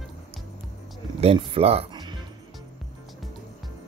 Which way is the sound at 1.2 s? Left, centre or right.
Right.